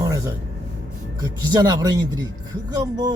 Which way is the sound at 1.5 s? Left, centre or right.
Centre.